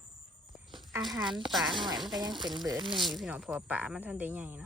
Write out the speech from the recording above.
อาหารปลาหน่อยมันก็ยังเป็นเบอร์หนึ่งอยู่พี่น้องเพอปลามันทันได้ใหญ่เนาะ